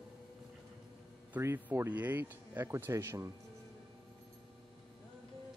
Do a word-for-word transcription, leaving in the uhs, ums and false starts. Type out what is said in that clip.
three forty-eight Equitation.